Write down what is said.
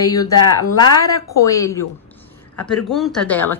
Veio da Lara Coelho. A pergunta dela: